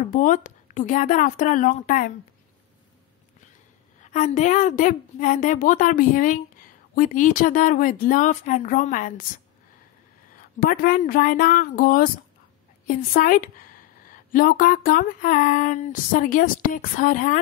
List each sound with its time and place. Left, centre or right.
0.1 s a woman's voice: left
4.0 s a woman's voice: left
10.3 s a woman's voice: left